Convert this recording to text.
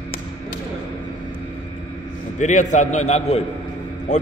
Упереться одной ногой.